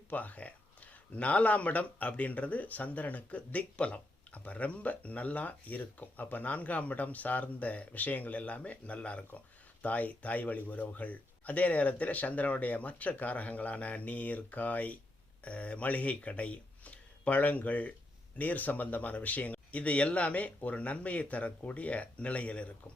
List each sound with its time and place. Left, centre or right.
0.1 s a man's voice: left